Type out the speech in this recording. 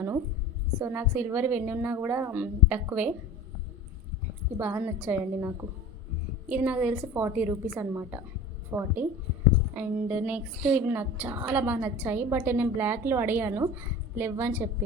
So నాకు silver ఎన్ని ఉన్నా కూడా తక్కువే. ఇవి బాగా నచ్చాయండి నాకు. ఇది నాకు తెలిసి 40 రూపీస్ అనమాట, 40. అండ్ నెక్స్ట్ ఇవి నాకు చాలా బాగా నచ్చాయి. బట్ నేను బ్లాక్లో అడిగాను, లేవని చెప్పి.